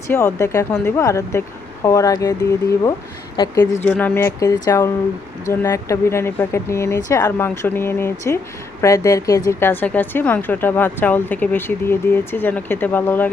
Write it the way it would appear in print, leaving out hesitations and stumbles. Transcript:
অর্ধেক এখন দিব, আর অর্ধেক হওয়ার আগে দিয়ে দিব। 1 কেজির জন্য আমি 1 কেজি চাউল জন্য একটা বিরিয়ানি প্যাকেট নিয়ে নিয়েছি, আর মাংস নিয়ে নিয়েছি প্রায় 1.5 কেজির কাছাকাছি। মাংসটা ভাত চাউল থেকে বেশি দিয়ে দিয়েছি যেন খেতে ভালো লাগে।